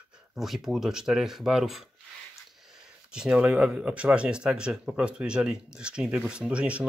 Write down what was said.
2,5 do 4 barów ciśnienia oleju, a przeważnie jest tak, że po prostu jeżeli w skrzyni biegów są duże niszczone.